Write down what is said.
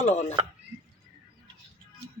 না।